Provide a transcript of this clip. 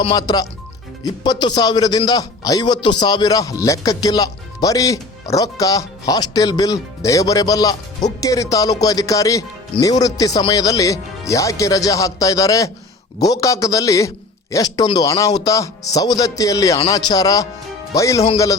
ಮಾತ್ರ 20,000ದಿಂದ 50,000 ಲೆಕ್ಕಕ್ಕಿಲ್ಲ. ಬರೀ ರೊಕ್ಕ, ಹಾಸ್ಟೆಲ್ ಬಿಲ್ ದೇವರೇ ಬಲ್ಲ. ಹುಕ್ಕೇರಿ ತಾಲೂಕು ಅಧಿಕಾರಿ ನಿವೃತ್ತಿ ಸಮಯದಲ್ಲಿ ಯಾಕೆ ರಜೆ ಹಾಕ್ತಾ ಇದ್ದಾರೆ? ಗೋಕಾಕದಲ್ಲಿ ಎಷ್ಟೊಂದು ಅನಾಹುತ, ಸವದತ್ತಿಯಲ್ಲಿ ಅನಾಚಾರ, ಬೈಲಹೊಂಗಲದ.